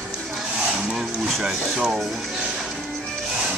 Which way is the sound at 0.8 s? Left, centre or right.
Centre.